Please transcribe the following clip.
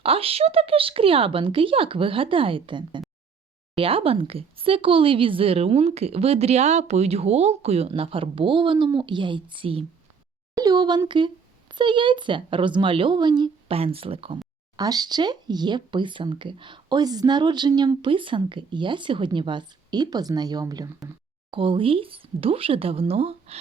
А що таке шкрябанки, як ви гадаєте? Шкрябанки – це коли візерунки видряпують голкою на фарбованому яйці. Мальованки – це яйця, розмальовані пензликом. А ще є писанки. Ось з народженням писанки я сьогодні вас і познайомлю. Колись дуже давно.